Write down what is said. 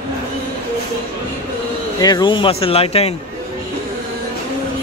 اے روم واسطے لائٹاں ہن۔